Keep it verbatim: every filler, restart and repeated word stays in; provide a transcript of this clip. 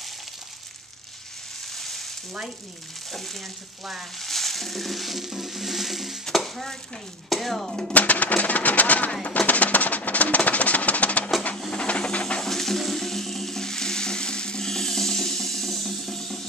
Lightning began to flash. Hurricane Bill had arrived.